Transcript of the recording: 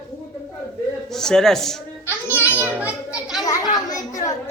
સરસ. ચાલો મિત્રો.